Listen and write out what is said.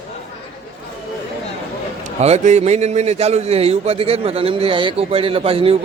હવે તો એ મહિને ને મહિને ચાલુ જ રહે. એ ઉપાધિ કરી તને એમ થાય, એક ઉપાડી એટલે પાછી નહીં.